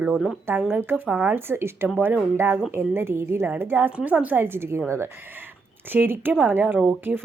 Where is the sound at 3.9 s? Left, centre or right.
Right.